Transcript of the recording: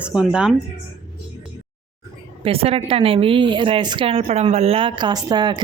వేసుకుందాం. పెసరట్టు అనేవి రైస్ కలపడం వల్ల కాస్త.